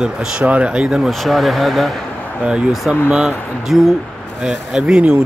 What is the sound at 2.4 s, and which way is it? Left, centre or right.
Speech, centre.